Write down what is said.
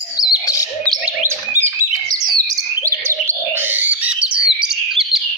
(no speech)